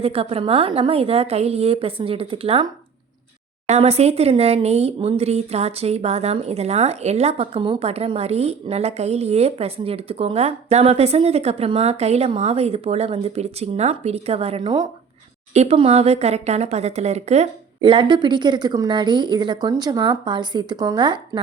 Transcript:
அதுக்கப்புறமா நம்ம இதை கையிலேயே பிசைஞ்சு எடுத்துக்கலாம். நாம் சேர்த்திருந்த நெய், முந்திரி, திராட்சை, பாதாம் இதெல்லாம் எல்லா பக்கமும் படுற மாதிரி நல்லா கையிலேயே பிசைஞ்சு எடுத்துக்கோங்க. நாம் பிசைஞ்சதுக்கப்புறமா கையில் மாவை இது போல் வந்து பிடிச்சிங்கன்னா பிடிக்க வரணும். இப்போ மாவு கரெக்டான பதத்தில் இருக்குது. லட்டு பிடிக்கிறதுக்கு முன்னாடி இதில் கொஞ்சமாக பால் சேர்த்துக்கோங்க.